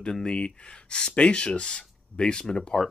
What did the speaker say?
In the spacious basement apartment.